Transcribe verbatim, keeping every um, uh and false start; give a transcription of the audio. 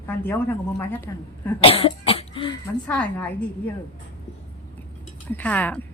การเดียวทางก็มามาเฮ็ดทาง มันใช่ไงนี่เดียว ค่ะ